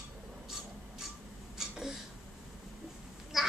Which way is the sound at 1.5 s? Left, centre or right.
Centre.